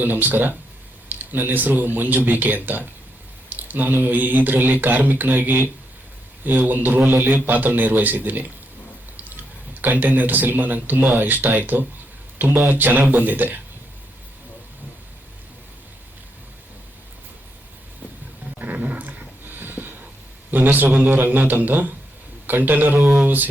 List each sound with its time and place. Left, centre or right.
0.0 s speech: right
9.8 s speech: right
18.6 s wild animals: right
19.5 s a sound: right
20.5 s speech: right
23.2 s a sound: right